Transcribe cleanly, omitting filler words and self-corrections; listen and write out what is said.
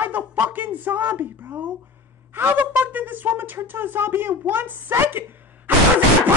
The fucking zombie, bro? How the fuck did this woman turn to a zombie in 1 second? How is that